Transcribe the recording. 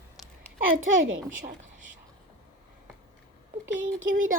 Evet, öyleymiş arkadaşlar. Bugünkü video.